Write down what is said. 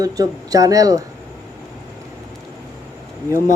YouTube channel. Yung